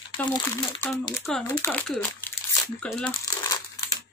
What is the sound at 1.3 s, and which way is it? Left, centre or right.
Speech, centre.